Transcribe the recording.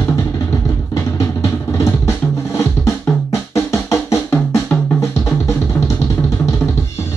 (no speech)